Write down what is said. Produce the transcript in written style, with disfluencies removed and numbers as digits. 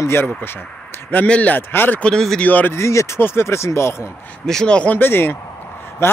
دیگه رو بکشن. و ملت هر کدوم ویدیوها رو دیدین یه تف بفرستین با آخوند، نشون آخوند بدین. و.